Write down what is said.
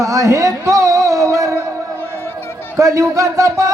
आहे तोवर कलियुगाचा.